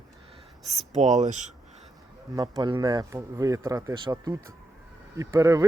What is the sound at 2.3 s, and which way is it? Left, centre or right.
Speech, centre.